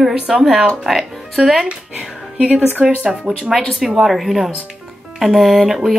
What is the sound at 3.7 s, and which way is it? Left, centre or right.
Speech, centre.